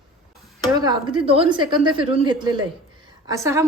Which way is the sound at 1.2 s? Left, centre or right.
Centre.